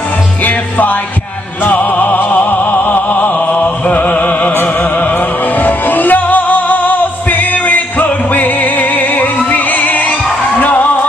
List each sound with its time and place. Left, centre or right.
0.4 s music: left